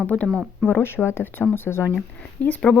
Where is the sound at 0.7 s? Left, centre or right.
Left.